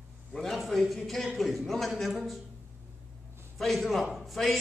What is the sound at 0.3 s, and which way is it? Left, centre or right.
A man's voice, centre.